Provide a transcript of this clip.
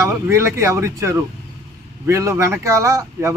వీళ్ళకి ఎవరిచ్చారు, వీళ్ళ వెనకాల.